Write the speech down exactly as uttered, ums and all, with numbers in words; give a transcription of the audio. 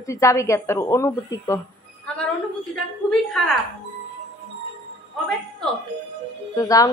তুই যাবি গে, তোর অনুভূতি ক। আমার অনুভূতিটা খুবই খারাপ, অব্যক্ত। তো যাও।